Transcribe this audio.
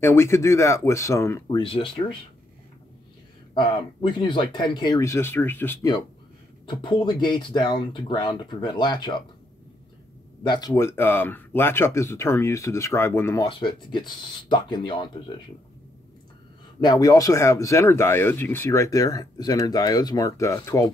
And we could do that with some resistors. We can use like 10K resistors just, you know, to pull the gates down to ground to prevent latchup. That's what latchup is the term used to describe when the MOSFET gets stuck in the on position. Now we also have Zener diodes. You can see right there, Zener diodes marked 12